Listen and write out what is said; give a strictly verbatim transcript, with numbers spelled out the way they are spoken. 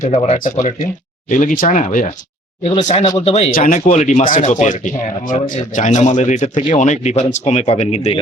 আবার একটা কোয়ালিটি। এগুলো কি চায়না ভাইয়া? এগুলো চায়না বলতে ভাই China quality, master copy আর কি। হ্যাঁ, আমরা এই চায়না মালের রেটের থেকে অনেক ডিফারেন্স কমে পাবেন কিন্তু।